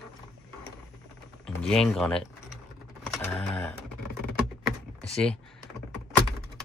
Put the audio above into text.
And yank on it. Ah, you see?